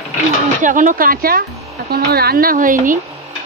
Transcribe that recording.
মাংস এখনও কাঁচা, এখনও রান্না হয়নি।